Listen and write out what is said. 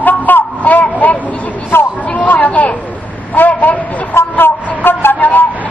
형법 제122조 직무유기, 제123조 직권남용의.